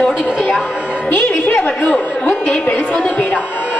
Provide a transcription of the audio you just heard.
ನೋಡಿ ವಿಜಯ, ಈ ವಿಷಯವನ್ನು ಮುಂದೆ ಬೆಳೆಸೋದು ಬೇಡ.